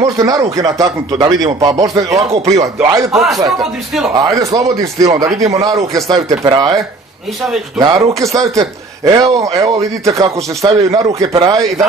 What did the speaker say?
Možete na ruke nataknuti da vidimo, pa možete ovako plivati. Ajde, pokušajte. Slobodnim stilom. Ajde, slobodnim stilom, da vidimo, na ruke stavite peraje. Nisam već Na ruke stavite. Evo vidite kako se stavljaju na ruke peraje i da.